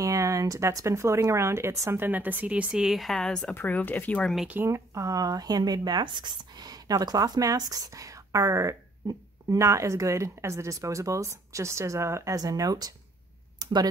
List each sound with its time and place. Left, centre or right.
0.0 s a woman's voice: right; by 3.5 s centre
3.5 s speech: left
4.6 s speech: right
12.4 s speech: right
13.6 s a sound: right